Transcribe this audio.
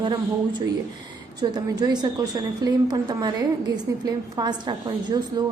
ગરમ હોવું જોઈએ. જો તમે જોઈ શકો છો. અને ફ્લેમ પણ તમારે ગેસની ફ્લેમ ફાસ્ટ રાખવાની. જો સ્લો